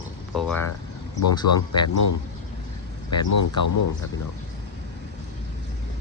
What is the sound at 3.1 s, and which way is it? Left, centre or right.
Speech, left.